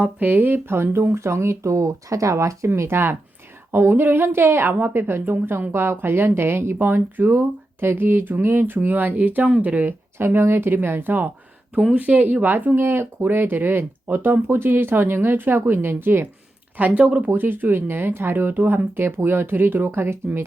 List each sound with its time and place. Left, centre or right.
0.0 s a woman's voice: right
2.6 s a woman's voice: right